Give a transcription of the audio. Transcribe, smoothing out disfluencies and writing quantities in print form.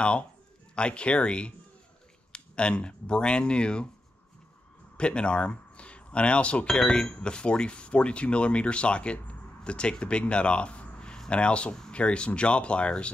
Now I carry a brand new Pittman arm, and I also carry the 42 millimeter socket to take the big nut off, and I also carry some jaw pliers.